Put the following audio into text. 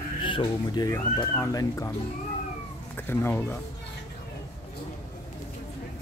सो मुझे यहाँ पर ऑनलाइन काम करना होगा।